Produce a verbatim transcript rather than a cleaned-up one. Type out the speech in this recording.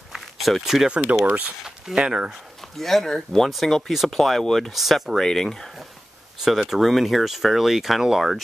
So two different doors, enter. You enter. One single piece of plywood separating so that the room in here is fairly kind of large.